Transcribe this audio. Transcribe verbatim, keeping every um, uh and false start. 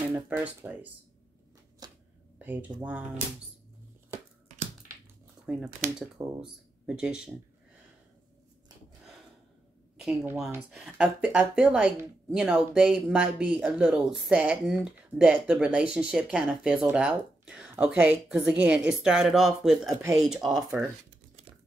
In the first place. Page of Wands, Queen of Pentacles, Magician, King of Wands. I, I feel like, you know, they might be a little saddened that the relationship kind of fizzled out. Okay, because again, it started off with a page offer.